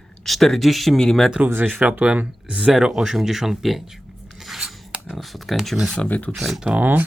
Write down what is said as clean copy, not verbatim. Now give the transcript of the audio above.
40 mm ze światłem 0,85. Teraz odkręcimy sobie tutaj to.